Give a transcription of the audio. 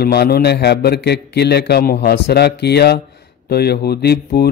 मुसलमानों ने खैबर के किले का मुहासरा किया तो यहूदी पूरी।